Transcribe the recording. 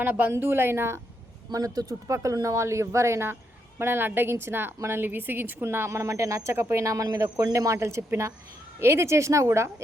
మన బంధువులైనా, మనతో చుట్టుపక్కల ఉన్న వాళ్ళు ఎవరైనా మనల్ని అడ్డగించినా, మనల్ని విసిగించుకున్నా, మనమంటే నచ్చకపోయినా, మన మీద కొండె మాటలు చెప్పినా, ఏది చేసినా కూడా.